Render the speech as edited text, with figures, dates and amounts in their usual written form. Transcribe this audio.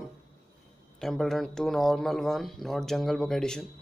Temple Run 2 normal one, not Jungle Book edition.